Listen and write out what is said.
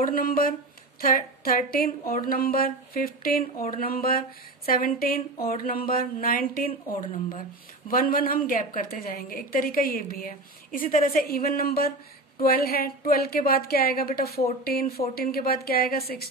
Odd number, 13 odd number, 15 odd number, 17 odd number, 19 odd number. 1 1 हम gap करते जाएंगे। एक तरीका ये भी है। इसी तरह से इवन नंबर 12 है, 12 के बाद क्या आएगा बेटा 14, 14 के बाद क्या आएगा 16।